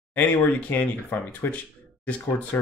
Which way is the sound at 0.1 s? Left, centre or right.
Left.